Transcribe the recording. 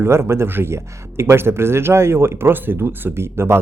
Револьвер в мене вже є. Як бачите, перезаряджаю його і просто йду собі на базу.